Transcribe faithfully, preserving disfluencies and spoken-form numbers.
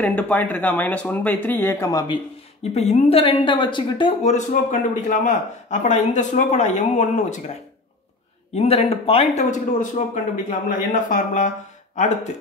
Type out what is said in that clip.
ரெண்டு பாயிண்ட் இருக்கா minus one by three a comma b. இப்போ இந்த ரெண்டை வச்சுக்கிட்டு ஒரு ஸ்லோப் கண்டுபிடிக்கலாமா? அப்போ நான் இந்த ஸ்லோப்பை நான் எம் ஒன்னு வச்சுக்கிறேன். இந்த ரெண்டு பாயிண்ட்டை வச்சுக்கிட்டு ஒரு ஸ்லோப் கண்டுபிடிக்கலாம்ல, என்ன ஃபார்முலா? அடுத்து.